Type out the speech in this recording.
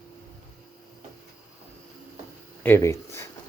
Evet.